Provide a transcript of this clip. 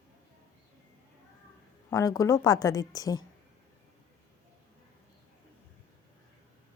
অনেকগুলো পাতা দিচ্ছি।